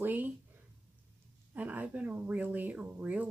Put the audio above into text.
And I've been really, really